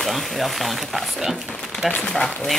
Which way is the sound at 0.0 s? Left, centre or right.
Centre.